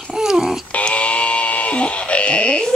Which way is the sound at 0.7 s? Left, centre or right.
Left.